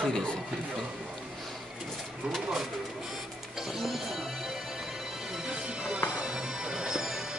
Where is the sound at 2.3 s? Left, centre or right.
Centre.